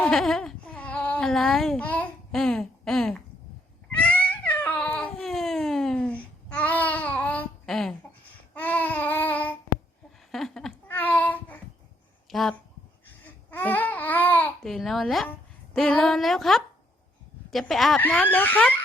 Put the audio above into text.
อะไร เออเออ เออ เออ ครับ ตื่นนอนแล้ว ตื่นนอนแล้วครับ จะไปอาบน้ำแล้วครับ